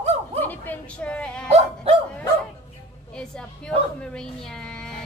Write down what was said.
Mini pinscher, and another is a pure Pomeranian.